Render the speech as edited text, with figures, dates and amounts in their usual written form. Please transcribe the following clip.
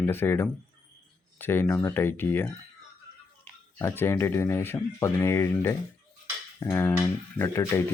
സൈഡും ചെയിനൊന്ന് ടൈറ്റ് ചെയ്യുക. ആ ചെയിൻ ടൈറ്റ് ചെയ്തതിന് ശേഷം 17-ന്റെ നട്ട് ടൈറ്റ്.